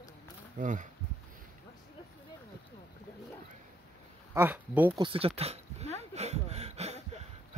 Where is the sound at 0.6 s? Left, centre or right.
Right.